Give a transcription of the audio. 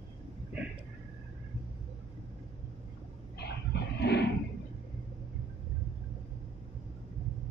(no speech)